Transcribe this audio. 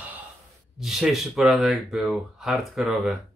Dzisiejszy poranek był hardkorowy.